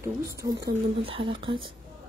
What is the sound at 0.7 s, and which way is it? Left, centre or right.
Speech, right.